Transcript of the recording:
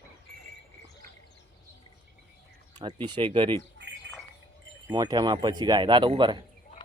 अतिशय गरीब, मोठ्या मापाची गाय. दादा, उभा राहा.